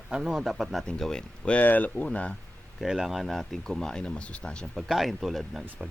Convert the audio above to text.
Ano ang dapat natin gawin? Well, una, kailangan natin kumain ng masustansyang pagkain tulad ng spaghetti.